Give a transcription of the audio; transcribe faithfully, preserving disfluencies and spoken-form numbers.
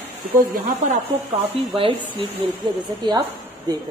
Because यहाँ पर आपको काफी वाइड सीट मिलती है, जैसे कि आप देख रहे हैं।